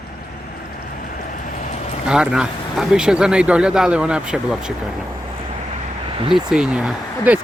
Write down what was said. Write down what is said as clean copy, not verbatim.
Гарна. Аби ще за нею доглядали, вона б ще була б шикарна. Гліцинія. Десь.